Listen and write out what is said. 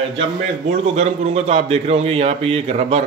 जब मैं इस बोर्ड को गर्म करूंगा तो आप देख रहे होंगे यहाँ पे एक रबर।